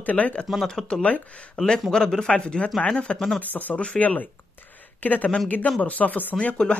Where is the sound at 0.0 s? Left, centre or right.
Left.